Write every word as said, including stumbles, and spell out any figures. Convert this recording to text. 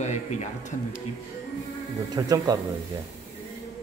그 야릇한 느낌. 이거 결정가루야 이게.